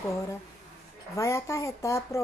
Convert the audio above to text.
Agora vai acarretar